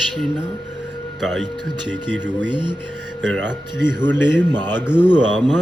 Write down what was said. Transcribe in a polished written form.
না, তাই তো জেগে রই রাত্রি হলে মাগো আমার।